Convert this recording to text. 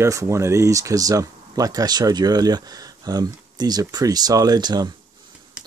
Go for one of these because, like I showed you earlier, these are pretty solid.